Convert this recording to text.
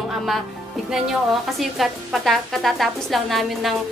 Ama. Tignan nyo, oh, kasi katatapos lang namin ng